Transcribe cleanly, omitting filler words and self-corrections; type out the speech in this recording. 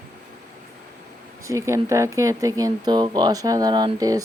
চিকেনটা খেতে কিন্তু অসাধারণ টেস্ট।